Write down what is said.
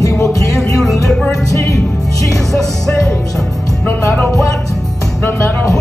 He will give you liberty. Jesus saves. No matter what, no matter who.